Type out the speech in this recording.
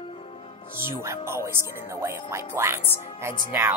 You have always been in the way of my plans, and now